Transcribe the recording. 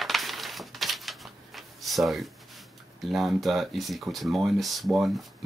So lambda is equal to minus 1.